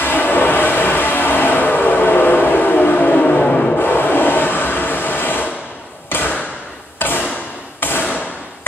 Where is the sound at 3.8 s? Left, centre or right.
Left.